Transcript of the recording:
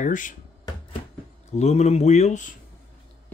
Aluminum wheels.